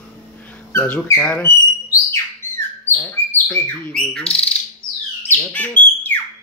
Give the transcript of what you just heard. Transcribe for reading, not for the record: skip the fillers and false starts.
Mas o cara é terrível, viu? Não é preto?